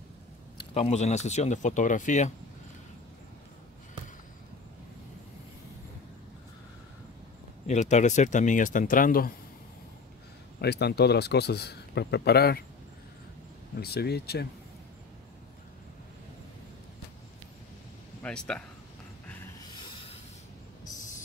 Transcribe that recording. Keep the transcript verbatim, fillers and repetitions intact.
Estamos en la sesión de fotografía. Y el atardecer también ya está entrando. Ahí están todas las cosas para preparar. El ceviche. Ahí está.